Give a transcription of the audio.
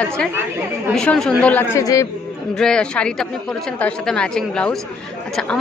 লাগছে, ভীষণ সুন্দর লাগছে যে শাড়িটা আপনি পরেছেন তার সাথে ম্যাচিং ব্লাউজ। আচ্ছা।